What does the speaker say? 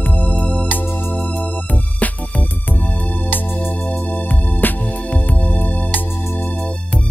(no speech)